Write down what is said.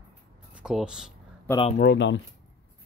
Of course. But we're all done.